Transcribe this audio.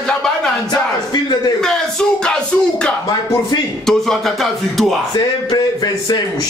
Bana Nzambe. Filhos de Deus. Mais suka suka, Mas por fim, tozwaka kaka victoire. Sempre vencemos.